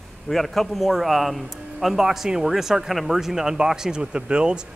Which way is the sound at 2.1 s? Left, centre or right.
Centre.